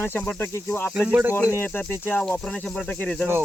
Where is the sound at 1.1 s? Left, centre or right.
Centre.